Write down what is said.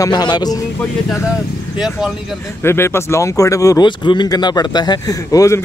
हमारे पास ग्रूमिंग को ये ज़्यादा हेयर फॉल नहीं करते। मेरे पास लॉन्ग कोट है, वो रोज़ ग्रूमिंग करना पड़ता है, रोज़।